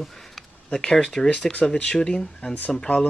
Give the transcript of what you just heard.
the characteristics of its shooting and some problems.